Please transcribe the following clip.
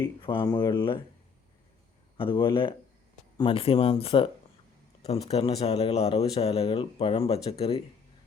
ഫാമുകളിൽ, അതുപോലെ മത്സ്യമാംസ സംസ്കരണശാലകൾ, അറവുശാലകൾ, പഴം പച്ചക്കറി.